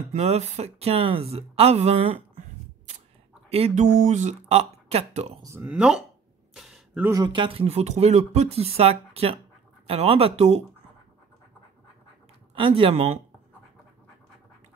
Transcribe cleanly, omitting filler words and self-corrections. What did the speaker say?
29, 15 à 20 et 12 à 14. Non. Le jeu 4, il nous faut trouver le petit sac. Alors un bateau, un diamant,